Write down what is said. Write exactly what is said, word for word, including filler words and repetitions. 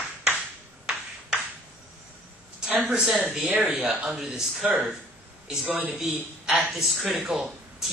ten percent of the area under this curve is going to be at this critical